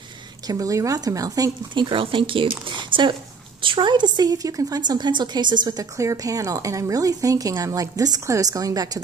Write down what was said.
Kimberly Rothermel, girl, thank you. So try to see if you can find some pencil cases with a clear panel. And I'm really thinking I'm like this close going back to